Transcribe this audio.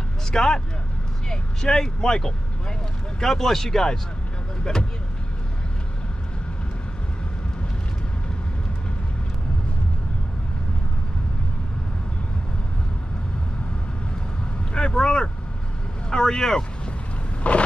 Scott? Shay. Shay? Michael. God bless you guys. You bet. Hey, brother. How are you?